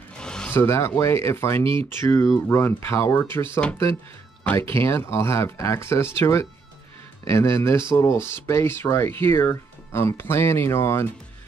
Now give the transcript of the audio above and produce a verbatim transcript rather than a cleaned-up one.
So that way, if I need to run power to something, I can. I'll have access to it. And then this little space right here, I'm planning on